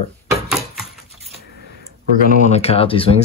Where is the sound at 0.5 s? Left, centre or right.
Centre.